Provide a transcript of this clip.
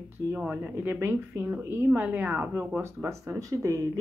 Aqui, olha, ele é bem fino e maleável, eu gosto bastante dele.